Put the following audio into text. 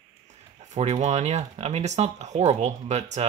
41, yeah. I mean, it's not horrible, but